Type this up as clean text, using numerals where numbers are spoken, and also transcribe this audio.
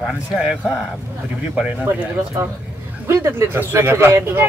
भानस्या हे खः, भतिभति बढे याना। बढे जुल। गुलि दतले?